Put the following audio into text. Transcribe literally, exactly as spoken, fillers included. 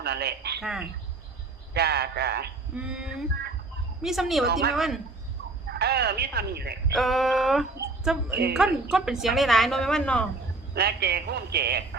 นั่นแหละ ค่ะ จ้าจ้า อืมมีสำนีบ่ติแม่วัน เออ มีเท่านี้แหละ เออจะคนคนเป็นเสียงหลายๆเนาะแม่วันเนาะ และแจกร่วมแจก